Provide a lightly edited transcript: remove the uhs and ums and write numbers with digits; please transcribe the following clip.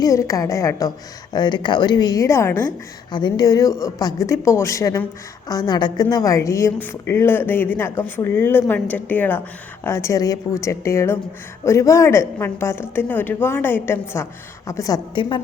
വലിയൊരു കടയാട്ടോ. ഒരു വീടാണ്. അതിന്റെ ഒരു പകുതി പോർഷനും ആ നടക്കുന്ന വഴിയും ഫുള്ള് ഇതിനകം ഫുള്ള് മൺചട്ടികളാണ്. ചെറിയ പൂച്ചട്ടികളും ഒരുപാട് മൺപാത്രത്തിന്റെ ഒരുപാട് ഐറ്റംസാണ്. അപ്പോൾ സത്യം പറഞ്ഞാൽ.